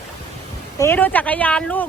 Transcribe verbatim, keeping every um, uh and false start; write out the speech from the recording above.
ตีดูจักรยานลูก